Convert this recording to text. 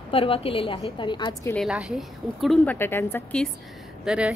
परवा केलेले आहेत आणि आज केलेला आहे उकडून बटाट्यांचा किस. तर.